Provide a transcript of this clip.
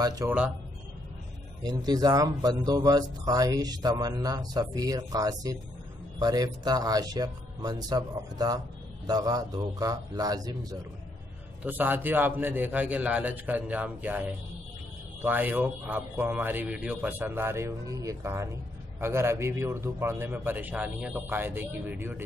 चौड़ा, इंतज़ाम, बंदोबस्त, ख्वाहिश, तमन्ना, सफ़ीर, कासिद, फरेफ्ता, आशिक, मनसब, उहदा, दगा, धोखा, लाजिम, ज़रूर। तो साथियों, आपने देखा कि लालच का अंजाम क्या है। तो I hope आपको हमारी वीडियो पसंद आ रही होंगी ये कहानी। अगर अभी भी उर्दू पढ़ने में परेशानी है तो कायदे की वीडियो।